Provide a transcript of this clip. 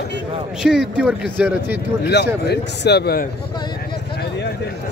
ماشي يديو الكزاره، تيديو الكسابه. لا الكسابه.